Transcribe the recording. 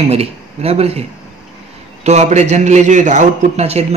Primary, બરાબર છે? તો આપણે જનરલી જોઈએ તો આઉટપુટના છેદમાં.